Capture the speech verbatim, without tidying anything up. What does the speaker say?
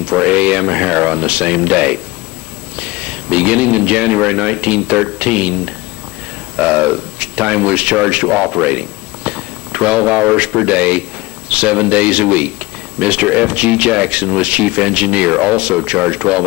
For A M Harrah on the same day. Beginning in January nineteen thirteen, uh, time was charged to operating, twelve hours per day, seven days a week. Mister F G Jackson was chief engineer, also charged twelve